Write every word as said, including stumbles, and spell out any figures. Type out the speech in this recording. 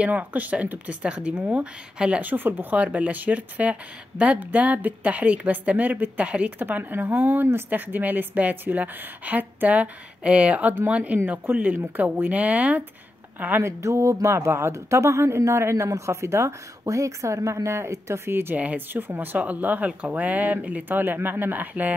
نوع قشطة أنتم بتستخدموه. هلا شوفوا البخار بلش يرتفع، ببدأ بالتحريك، بستمر بالتحريك. طبعا أنا هون مستخدمة السباتيولا حتى اضمن انه كل المكونات عم تدوب مع بعض. طبعا النار عندنا منخفضة، وهيك صار معنا التوفي جاهز. شوفوا ما شاء الله هالقوام اللي طالع معنا ما أحلاه.